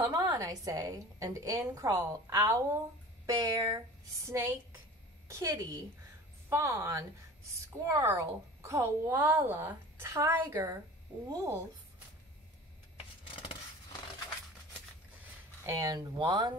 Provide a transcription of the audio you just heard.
Come on, I say, and in crawl owl, bear, snake, kitty, fawn, squirrel, koala, tiger, wolf, and one.